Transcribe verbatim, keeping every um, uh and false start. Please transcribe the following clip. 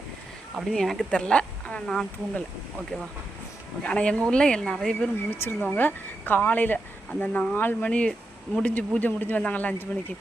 அப்படின்னு எனக்கு தெரில. ஆனால் நான் தூங்கலை, ஓகேவா? ஓகே. ஆனால் எங்கள் ஊரில் நிறைய பேர் முழிச்சிருந்தவங்க. காலையில் அந்த நாலு மணி முடிஞ்சு பூஜை முடிஞ்சு வந்தாங்கல்ல அஞ்சு மணிக்கு.